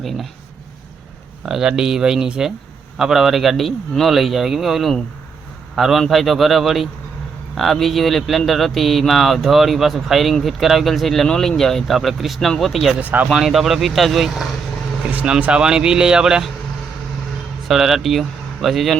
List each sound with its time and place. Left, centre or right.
0.0 s speech: centre
1.5 s speech: centre
13.0 s speech: right
13.3 s speech: centre
15.1 s speech: centre
17.7 s speech: centre